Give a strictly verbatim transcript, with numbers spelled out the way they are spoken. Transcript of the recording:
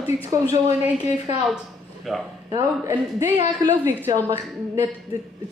Die het gewoon zo in één keer heeft gehaald. Ja. Nou, en D H geloofde ik het wel, maar net de,